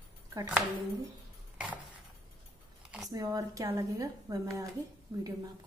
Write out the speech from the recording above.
Cut कर लेंगे। इसमें और क्या लगेगा वह मैं आगे वीडियो में आपको।